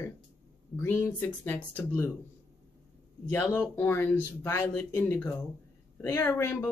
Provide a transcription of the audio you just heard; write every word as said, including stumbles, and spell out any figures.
Green sits next to blue. Yellow, orange, violet, indigo. They are rainbow.